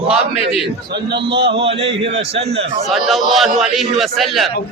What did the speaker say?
Muhammedin sallallahu aleyhi ve sellem. Sallallahu aleyhi ve sellem.